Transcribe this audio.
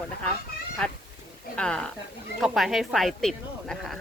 นะคะ พัด เข้าไปให้ไฟติดนะคะ